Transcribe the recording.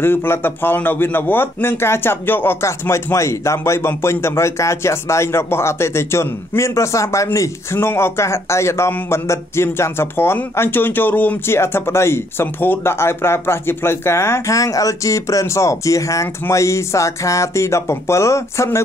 ឬផលិតផលនវានុវត្តន៍និងការចាប់យកឱកាសថ្មីៗដើម្បីបំពេញតម្រូវការជាក់ស្ដែងរបស់អតិថិជន។ មានប្រសាសន៍បែបនេះក្នុងឱកាសឯកឧត្តមបណ្ឌិតជាមច័ន្ទសុភ័ណ្ឌអញ្ជើញចូលរួមជាអធិបតីសម្ពោធដាក់ឲ្យប្រើប្រាស់ជាផ្លូវការហាង LG Brand Shop ជាហាងថ្មីសាខាទី17ស្ថិតនៅ